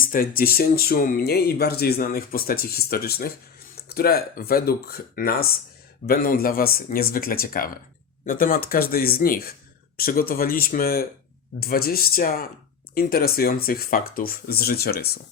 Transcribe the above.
Listę 10 mniej i bardziej znanych postaci historycznych, które według nas będą dla Was niezwykle ciekawe. Na temat każdej z nich przygotowaliśmy 20 interesujących faktów z życiorysu.